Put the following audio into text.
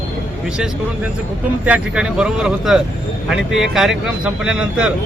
विशेष करून त्यांचं कुटुंब त्या ठिकाणी बरोबर होतं आणि ते कार्यक्रम संपल्यानंतर.